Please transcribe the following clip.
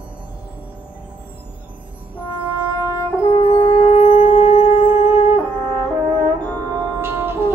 (no speech)